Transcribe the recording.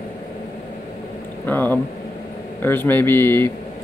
There's maybe